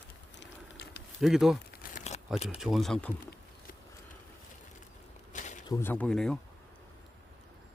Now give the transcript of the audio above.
여기도 아주 좋은 상품이네요.